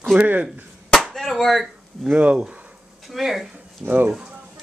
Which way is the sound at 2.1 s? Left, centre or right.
Right.